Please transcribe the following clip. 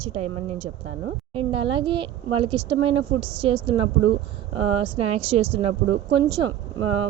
Time అని నేను చెప్తాను. అండ్ అలాగే వాళ్ళకి ఇష్టమైన ఫుడ్స్ చేస్తున్నప్పుడు, స్నాక్స్ చేస్తున్నప్పుడు కొంచెం.